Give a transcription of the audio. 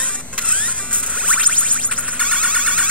(no speech)